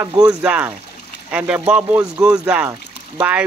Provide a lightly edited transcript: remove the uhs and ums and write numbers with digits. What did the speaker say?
Goes down and the bubbles goes down by.